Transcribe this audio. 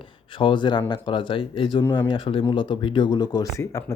সহজে রান্না করা যায়। এই জন্য আমি আসলে মূলত ভিডিওগুলো করছি। আপনাদের।